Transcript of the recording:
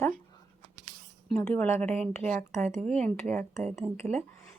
ನೋಡಿ, ಒಳಗಡೆ ಎಂಟ್ರಿ ಆಗ್ತಾ ಇದ್ದೀವಿ. ಎಂಟ್ರಿ ಆಗ್ತಾ ಇದ್ದಂಗೆಲ್ಲ.